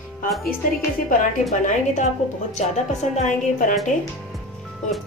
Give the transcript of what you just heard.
आप इस तरीके से पराठे बनाएंगे तो आपको बहुत ज़्यादा पसंद आएंगे पराठे। और